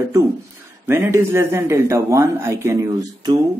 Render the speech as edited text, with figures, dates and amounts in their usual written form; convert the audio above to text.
2. When it is less than delta 1, I can use 2.